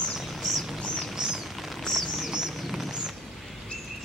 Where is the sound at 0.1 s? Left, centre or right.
Centre.